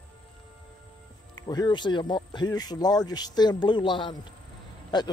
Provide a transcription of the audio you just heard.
Well, here's the largest thin blue line at the